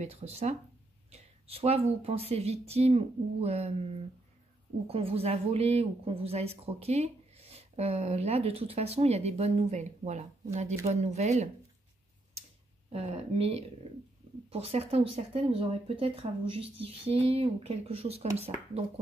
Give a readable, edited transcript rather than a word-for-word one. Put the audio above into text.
Être ça. Soit vous vous pensez victime ou qu'on vous a volé ou qu'on vous a escroqué. Là, de toute façon, il y a des bonnes nouvelles. Voilà, on a des bonnes nouvelles. Mais pour certains ou certaines, vous aurez peut-être à vous justifier ou quelque chose comme ça. Donc,